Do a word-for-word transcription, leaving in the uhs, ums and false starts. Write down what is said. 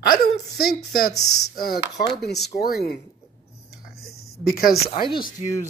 I don't think that's uh, carbon scoring, because I just use.